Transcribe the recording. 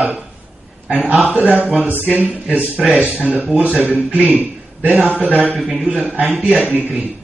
And after that, when the skin is fresh and the pores have been cleaned, then after that you can use an anti-acne cream.